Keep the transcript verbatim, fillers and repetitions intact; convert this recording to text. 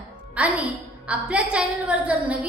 आणि आपल्या चॅनलवर जर नवीन